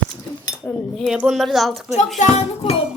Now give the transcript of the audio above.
Şimdi bunları da aldık böyle. Çok dağınık oldu.